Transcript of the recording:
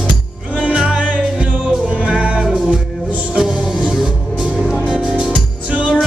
Through the night, no matter where the storms roll. Till the